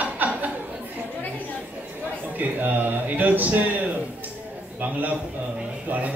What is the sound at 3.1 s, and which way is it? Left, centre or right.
Speech, right.